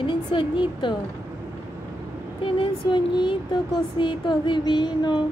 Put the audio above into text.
Tienen sueñito. Tienen sueñito, cositos divinos.